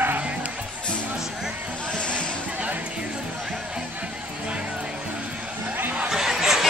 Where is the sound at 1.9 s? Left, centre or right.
Left.